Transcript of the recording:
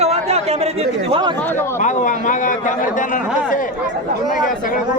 माग माग कॅमेरा द्या ना. पूर्ण घ्या सगळं.